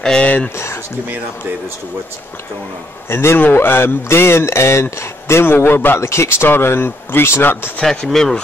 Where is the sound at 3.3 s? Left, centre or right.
Left.